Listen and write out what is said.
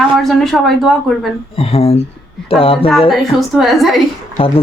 আমার জন্য সবাই দোয়া করবেন। হ্যাঁ, তা আপনাদের তাড়াতাড়ি সুস্থ হয়ে যাই। আপনি।